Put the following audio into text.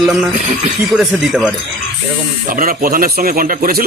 বললাম না, কি করে সে দিতে পারে এরকম? আপনারা প্রধানের সঙ্গে কন্ট্যাক্ট করেছিলেন?